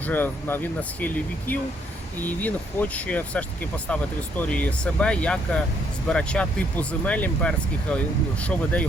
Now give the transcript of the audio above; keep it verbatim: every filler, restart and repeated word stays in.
Вже на він на схилі віків, і він хоче все ж таки поставити в історії себе як е, збирача типу земель імперських, е, що веде його.